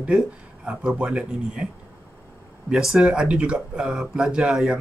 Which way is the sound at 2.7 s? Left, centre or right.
Centre.